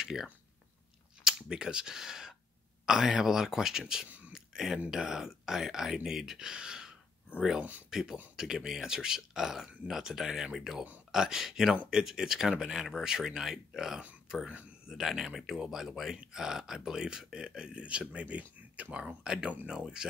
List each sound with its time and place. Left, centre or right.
0.0 s speech: centre
4.3 s a sound: centre
4.9 s speech: centre; by 18.9 s right
18.9 s speech: centre